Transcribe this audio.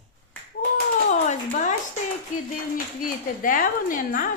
Ось, бачите, які дивні квіти. Де вони? На